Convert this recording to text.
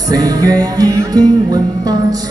岁月已经问八。